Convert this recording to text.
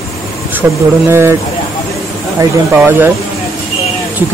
সব ধরনের আইটেম পাওয়া যায়।